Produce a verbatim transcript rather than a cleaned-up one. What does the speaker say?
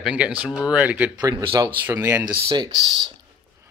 Been getting some really good print results from the Ender six.